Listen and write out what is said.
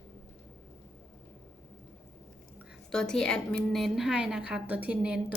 ตัวที่แอดมินเน้นให้นะคะ ตัวที่เน้น